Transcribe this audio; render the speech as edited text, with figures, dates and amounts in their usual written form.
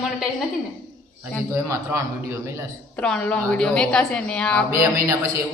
Monetise નથી ને? હજી તો એમાં ત્રણ વિડીયો મેલ્યા છે. ત્રણ લોંગ વિડીયો મેકાશે ને આ 2 મહિના પછી.